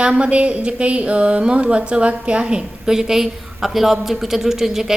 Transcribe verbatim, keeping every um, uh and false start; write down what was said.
यामध्ये जे काही महत्त्वाचं वाक्य आहे किंवा जे काही आपल्याला ऑब्जेक्टिव्हच्या दृष्टीने जे काही.